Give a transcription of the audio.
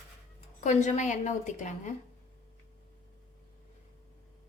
கொஞ்சமாக எண்ணெய் ஊற்றிக்கலாங்க.